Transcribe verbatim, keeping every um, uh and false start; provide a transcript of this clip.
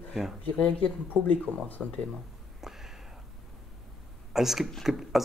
Ja. Wie reagiert ein Publikum auf so ein Thema? Also es gibt, gibt also